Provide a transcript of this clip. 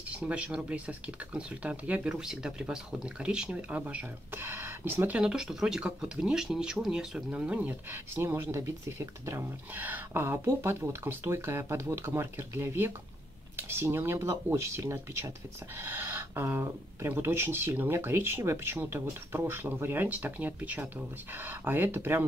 С небольшим рублей со скидкой консультанта. Я беру всегда превосходный коричневый, обожаю. Несмотря на то, что вроде как вот внешне ничего в ней особенного, но нет, с ней можно добиться эффекта драмы. По подводкам. Стойкая подводка маркер для век. Синяя у меня была очень сильно отпечатывается. Прям вот очень сильно. У меня коричневая почему-то вот в прошлом варианте так не отпечатывалась. А это прям